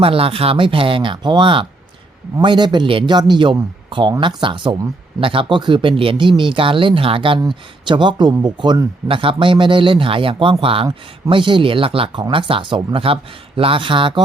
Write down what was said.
มันราคาไม่แพงอ่ะเพราะว่า ไม่ได้เป็นเหรียญยอดนิยมของนักสะสมนะครับก็คือเป็นเหรียญที่มีการเล่นหากันเฉพาะกลุ่มบุคคลนะครับไม่ได้เล่นหาอย่างกว้างขวาง ไม่ใช่เหรียญหลักๆ ของนักสะสมนะครับ ราคาก็